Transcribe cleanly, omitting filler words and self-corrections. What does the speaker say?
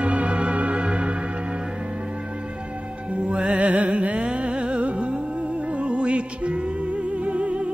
Whenever we kiss.